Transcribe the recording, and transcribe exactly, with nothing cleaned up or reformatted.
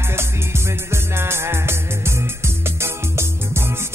A thief in the night.